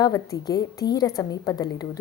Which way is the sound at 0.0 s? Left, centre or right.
Centre.